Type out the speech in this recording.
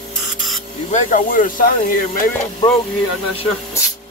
You make a weird sound here. Maybe it broke here, I'm not sure.